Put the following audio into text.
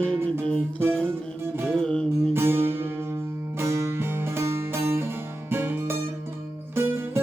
Bir tanem dön gel.